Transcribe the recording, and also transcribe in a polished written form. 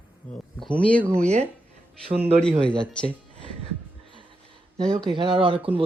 ঘুমিয়ে ঘুমিয়ে সুন্দরী হয়ে যাচ্ছে। যাই হোক, এখানে আরো অনেকক্ষণ।